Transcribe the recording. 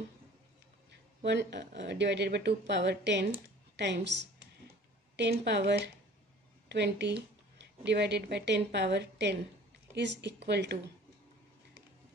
1 divided by 2 power 10 times 10 power 20 divided by 10 power 10 is equal to.